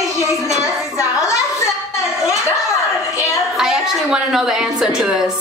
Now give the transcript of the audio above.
I actually want to know the answer to this.